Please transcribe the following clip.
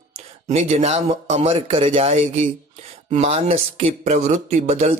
નિજ નામ અમર કર જાએગી. માનસ કી પ્રવૃત્તિ બદલ.